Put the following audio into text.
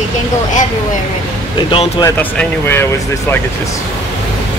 You can go everywhere already. They don't let us anywhere with these luggages.